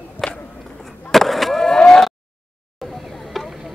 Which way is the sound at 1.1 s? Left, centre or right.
Centre.